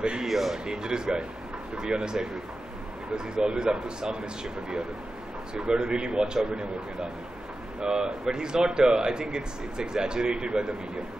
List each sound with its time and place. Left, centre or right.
0.0 s speech: right
0.3 s a man's voice: centre
0.7 s speech: centre
3.3 s speech: centre
5.5 s speech: right